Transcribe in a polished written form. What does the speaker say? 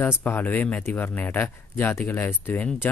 2015 මැතිවරණයට ජාතික ලැයිස්තුවෙන්.